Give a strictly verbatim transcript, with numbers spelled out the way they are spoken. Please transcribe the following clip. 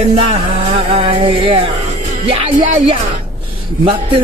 ない。いやいやいや、待って。